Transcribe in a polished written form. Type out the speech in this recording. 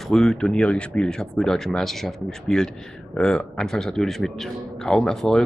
Früh Turniere gespielt, ich habe früh deutsche Meisterschaften gespielt, anfangs natürlich mit kaum Erfolg.